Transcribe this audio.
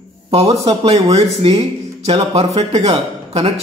Power supply వైర్స్ని చాలా పర్ఫెక్ట్గా connect.